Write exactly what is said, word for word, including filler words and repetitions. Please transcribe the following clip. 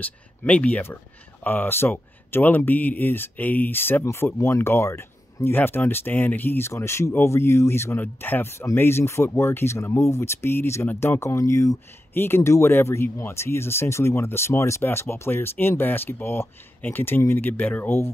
maybe ever. Uh, so Joel Embiid is a seven foot one guard. You have to understand that he's gonna shoot over you. He's gonna have amazing footwork. He's gonna move with speed. He's gonna dunk on you. He can do whatever he wants. He is essentially one of the smartest basketball players in basketball and continuing to get better over,